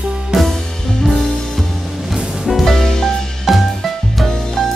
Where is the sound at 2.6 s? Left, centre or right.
Centre.